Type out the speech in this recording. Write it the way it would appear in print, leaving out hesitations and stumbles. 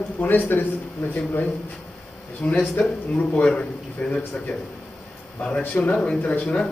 Con ésteres, un ejemplo ahí. Es un éster, un grupo R, diferente al que está aquí arriba. Va a reaccionar, va a interaccionar.